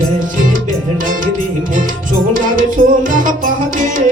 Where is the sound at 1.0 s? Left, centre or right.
Right.